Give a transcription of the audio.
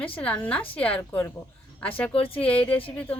রান্না শেয়ার করব। আশা করছি এই রেসিপি।